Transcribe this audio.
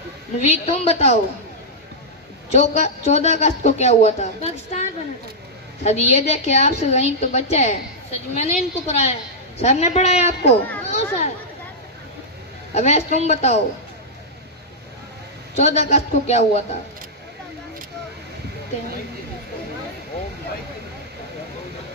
नवीद, तुम बताओ, 14 अगस्त को क्या हुआ था? पाकिस्तान बना था। सर, ये देखे, आपसे वहीं तो बच्चा है। सर, मैंने इनको पढ़ाया। सर ने पढ़ाया आपको? No sir. Awais, तुम बताओ, 14 अगस्त को क्या हुआ था?